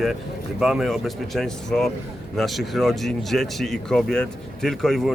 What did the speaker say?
Dbamy o bezpieczeństwo naszych rodzin, dzieci i kobiet tylko i wyłącznie.